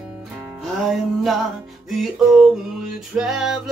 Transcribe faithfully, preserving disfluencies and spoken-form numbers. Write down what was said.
I am not the only traveler.